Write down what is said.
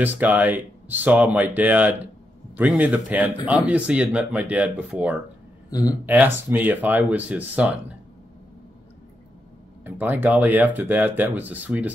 This guy saw my dad bring me the pen. Obviously, he had met my dad before. Asked me if I was his son. And by golly, after that, that was the sweetest.